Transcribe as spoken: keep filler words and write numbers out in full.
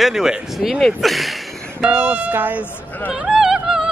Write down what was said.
Anyway. Seen it. Girls, guys.